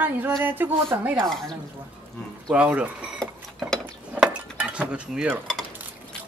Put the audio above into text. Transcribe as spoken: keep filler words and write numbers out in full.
你说的就给我整那点玩意儿了，你说？嗯，不然好整。吃个葱叶吧。